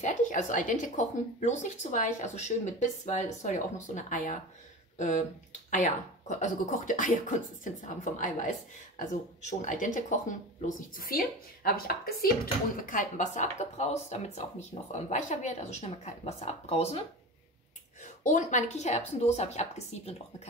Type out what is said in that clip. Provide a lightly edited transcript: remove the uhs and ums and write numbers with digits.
Fertig, also al dente kochen, bloß nicht zu weich, also schön mit Biss, weil es soll ja auch noch so eine also gekochte Eierkonsistenz haben vom Eiweiß. Also schon al dente kochen, bloß nicht zu viel. Habe ich abgesiebt und mit kaltem Wasser abgebraust, damit es auch nicht noch weicher wird. Also schnell mit kaltem Wasser abbrausen. Und meine Kichererbsendose habe ich abgesiebt und auch mit